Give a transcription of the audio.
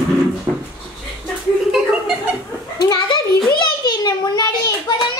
நான் தான் ரிவீல் ஆயிட்டேன் முன்னாடி. இப்போதானே.